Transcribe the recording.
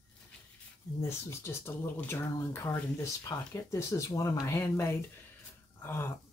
And this was just a little journaling card in this pocket. This is one of my handmade